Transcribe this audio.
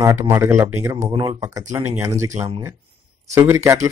நாட்டு மாடுகள் அப்படிங்கிற முகநூல் பக்கத்தில் நீங்கள் இணைஞ்சிக்கலாமுங்க. சிவகிரி கேட்டில்.